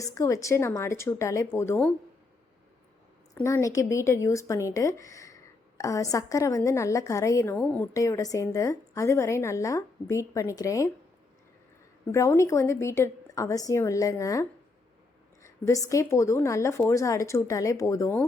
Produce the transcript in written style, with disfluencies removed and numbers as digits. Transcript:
Whisk வச்சு நம்ம அடிச்சு விட்டாலே போதும். நான் இன்றைக்கி பீட்டர் யூஸ் பண்ணிவிட்டு சர்க்கரை வந்து நல்லா கரையணும் முட்டையோட சேர்ந்து, அது வரை நல்லா பீட் பண்ணிக்கிறேன். ப்ரௌனிக்கு வந்து பீட்டர் அவசியம் இல்லைங்க, விஸ்கே போதும். நல்லா ஃபோர்ஸாக அடிச்சு விட்டாலே போதும்.